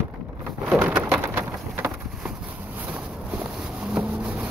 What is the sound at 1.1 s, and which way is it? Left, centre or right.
Rain, right.